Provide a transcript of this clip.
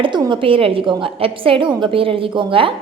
அடுத்து உங்கள் பேர் எழுதிக்கோங்க. லெஃப்ட் சைடு உங்கள் பேர் எழுதிக்கோங்க.